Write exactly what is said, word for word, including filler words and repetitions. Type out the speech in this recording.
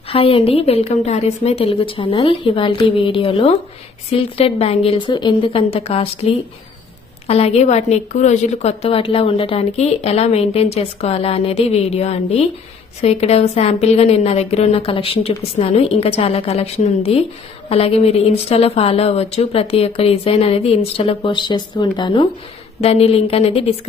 Hi అండి, welcome to R S my Telugu channel. ఇవాల్టి వీడియోలో silk thread bangles ఎందుకంత కాస్ట్లీ, అలాగే వాటిని ఎక్కువ రోజులు కొత్త వాటిలా ఉండటానికి ఎలా మెయింటైన్ చేసుకోవాలా అనేది వీడియో అండి. సో ఇక్కడ శాంపిల్గా నేను నా దగ్గర ఉన్న కలెక్షన్ చూపిస్తున్నాను, ఇంకా చాలా కలెక్షన్ ఉంది. అలాగే మీరు ఇన్స్టాలో ఫాలో అవ్వచ్చు, ప్రతి ఒక్క డిజైన్ అనేది ఇన్స్టాలో పోస్ట్ చేస్తూ ఉంటాను. దాని లింక్ అనేది డిస్క్రిప్షన్.